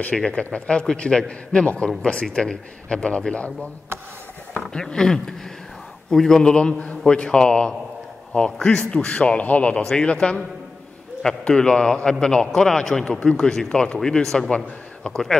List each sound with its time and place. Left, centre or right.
0.1 s a man's voice: centre
4.6 s a man's voice: centre; by 9.8 s left
9.8 s a man's voice: centre
15.0 s a man's voice: left